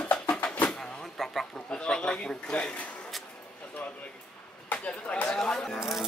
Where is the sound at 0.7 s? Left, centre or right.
Centre.